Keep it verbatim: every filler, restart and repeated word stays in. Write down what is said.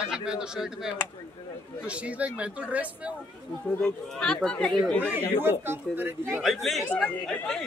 मैं तो शर्ट में हूँ, तो she is like मैं तो ड्रेस में हूँ। पीछे देख दीपक, तेरे You have come correctly.